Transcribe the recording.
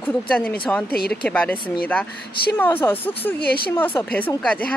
구독자님이 저한테 이렇게 말했습니다. 심어서 쑥쑥이에 심어서 배송까지.